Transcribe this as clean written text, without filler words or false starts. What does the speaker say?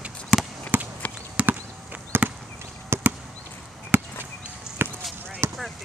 All right, perfect.